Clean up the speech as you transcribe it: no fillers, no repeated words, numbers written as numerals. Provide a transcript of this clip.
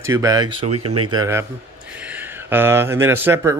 Two bags, so we can make that happen. And then a separate